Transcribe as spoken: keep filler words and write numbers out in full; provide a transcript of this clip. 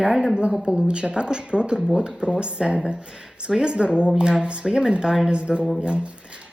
Благополуччя, також про турботу про себе, своє здоров'я, своє ментальне здоров'я.